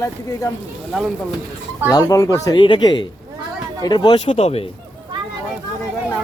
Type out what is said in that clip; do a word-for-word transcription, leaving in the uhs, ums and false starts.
থেকে লালন পালন করছি। লালন পালন করছেন। এটাকে, এটার বয়স কত হবে?